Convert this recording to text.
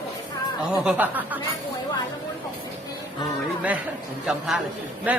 อ๋อ แม่หมวยหวานละมุน60 ปี โอ้ยแม่ผมจำพลาดเลยแม่